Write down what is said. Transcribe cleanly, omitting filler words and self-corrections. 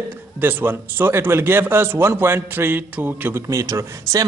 This one. So it will give us 1.32 cubic meter. Same.